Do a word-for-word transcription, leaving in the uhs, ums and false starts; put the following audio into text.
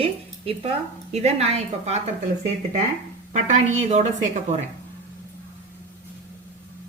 இப்போ இதை நான் இப்போ பாத்திரத்தில் சேர்த்துட்டேன். பட்டாணியை இதோட சேர்க்க போகிறேன்.